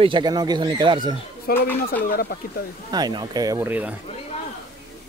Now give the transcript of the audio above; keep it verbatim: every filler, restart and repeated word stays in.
Bicha que no quiso ni quedarse. Solo vino a saludar a Paquita. Dice. Ay, no, qué aburrida.